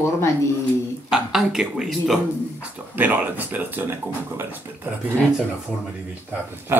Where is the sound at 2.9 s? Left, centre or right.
Right.